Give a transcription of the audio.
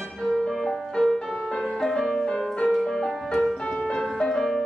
(no speech)